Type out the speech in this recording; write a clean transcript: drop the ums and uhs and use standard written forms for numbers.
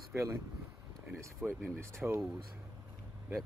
Feeling in his foot and his toes. That